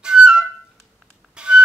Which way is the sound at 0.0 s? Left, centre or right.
Centre.